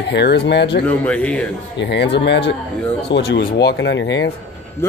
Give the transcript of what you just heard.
Hair is magic? No, my hands. Your hands are magic? Yep. So what, you was walking on your hands? No.